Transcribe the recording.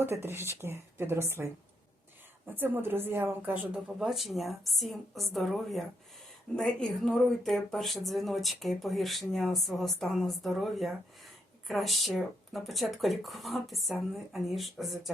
От і трішечки підросли. На цьому, друзі, я вам кажу до побачення. Всім здоров'я. Не ігноруйте перші дзвіночки погіршення свого стану здоров'я. Краще на початку лікуватися, аніж затягувати.